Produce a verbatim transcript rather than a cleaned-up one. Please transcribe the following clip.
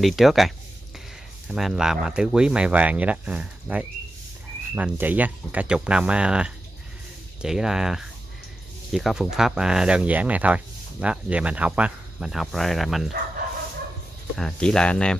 Đi trước rồi mấy anh làm mà tứ quý mai vàng vậy đó. À, đấy mấy anh chỉ á, cả chục năm á, chỉ là chỉ có phương pháp à, đơn giản này thôi đó. Về mình học á, mình học rồi rồi mình à, chỉ lại anh em.